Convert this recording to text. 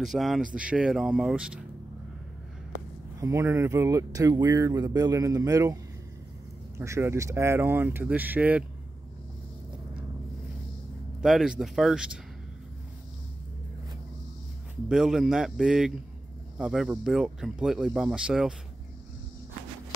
Design as the shed almost. I'm wondering if it'll look too weird with a building in the middle, or should I just add on to this shed? That is the first building that big I've ever built completely by myself.